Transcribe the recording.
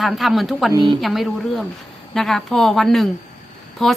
านธรรมเหมือนทุกวันนี้ยังไม่รู้เรื่องนะคะ พอวันหนึ่ง พอ